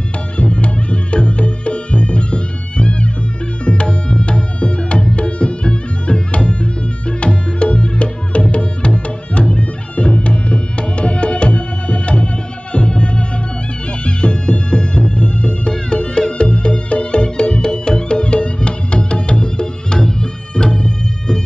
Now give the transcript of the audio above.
(no speech)